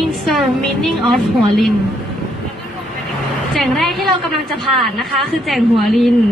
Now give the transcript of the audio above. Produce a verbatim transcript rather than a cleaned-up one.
So meaning of หัวลิน แจ่งแรกที่เรากำลังจะผ่านนะคะ คือแจ่งหัวลิน.